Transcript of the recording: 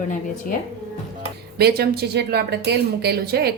બનાવીએ છીએ. 2 ચમચી જેટલું આપણે તેલ મૂકેલું છે.